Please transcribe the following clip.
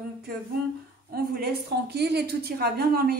Donc bon, on vous laisse tranquille et tout ira bien dans le meilleur.